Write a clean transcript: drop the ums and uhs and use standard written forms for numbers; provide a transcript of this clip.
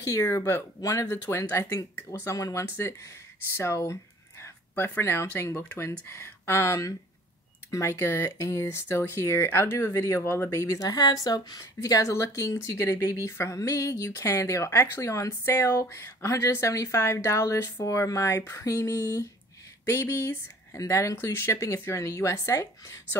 Here, but one of the twins, I think someone wants it. So, but for now, I'm saying both twins. Micah is still here. I'll do a video of all the babies I have. So if you guys are looking to get a baby from me, you can. They are actually on sale. $175 for my preemie babies. And that includes shipping if you're in the USA. So